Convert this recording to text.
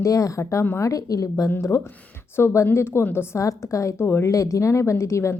ಹಠ ಮಾಡಿ ಇಲ್ಲಿಗೆ ಬಂದರು. ಸೊ ಬಂದಿದ್ದಕ್ಕೂ ಒಂದು ಸಾರ್ಥಕ ಆಯಿತು, ಒಳ್ಳೆ ದಿನವೇ ಬಂದಿದ್ದೀವಿ ಅಂತ.